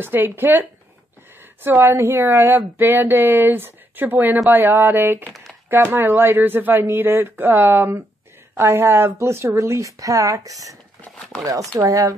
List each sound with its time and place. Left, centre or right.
0.0 s a woman's voice: right